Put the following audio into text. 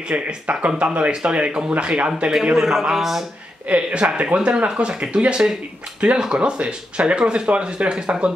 Que está contando la historia de cómo una gigante le dio de mamar. O sea, te cuentan unas cosas que tú ya los conoces. O sea, ya conoces todas las historias que están